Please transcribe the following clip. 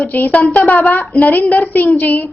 जी, Sant Baba Narinder Singh जी.